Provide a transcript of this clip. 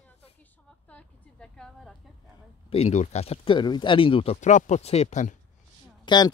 Pindurkát, hát körül, itt elindultok trappot szépen. Kent.